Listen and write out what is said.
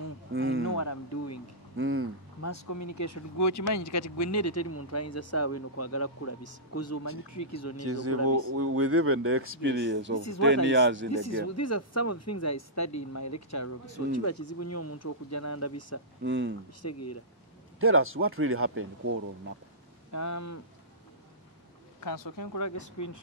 I know what I'm doing. Mass communication, gwe okimanyi nti kati gwe nere teri muntu ayinza saawa eno kwagala kukulabisa, kuza omanyi trick zonna Kizibu. Ez'okulabisa. With even the experience of 10 years in the game. These are some of the things I study in my lecture room, so kiba kizibu nnyo omuntu okujja n'andabisa. Kitegeera? Tell us what really happened ku olwo olunaku. Kansooke nkulage screenshot.